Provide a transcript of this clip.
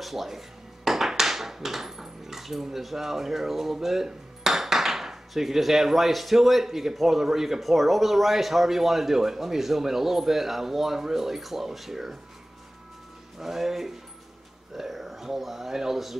Like. Let me zoom this out here a little bit. So you can just add rice to it. You can pour it over the rice, however you want to do it. Let me zoom in a little bit on one really close here. Right there. Hold on. I know this is